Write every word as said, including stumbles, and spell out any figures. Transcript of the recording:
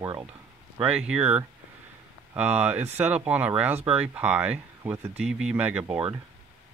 World. Right here, uh, it's set up on a Raspberry Pi with a D V Mega board.